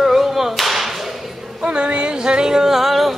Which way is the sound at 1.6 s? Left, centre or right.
Right.